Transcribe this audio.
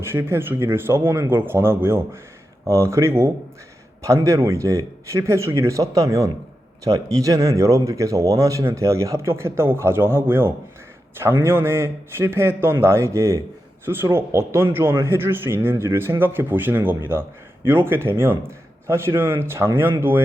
실패수기를 써보는 걸 권하고요. 그리고 반대로 이제 실패수기를 썼다면, 자, 이제는 여러분들께서 원하시는 대학에 합격했다고 가정하고요. 작년에 실패했던 나에게 스스로 어떤 조언을 해줄 수 있는지를 생각해 보시는 겁니다. 이렇게 되면 사실은 작년도에